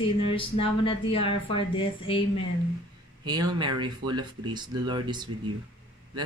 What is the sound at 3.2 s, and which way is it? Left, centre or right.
Speech, centre.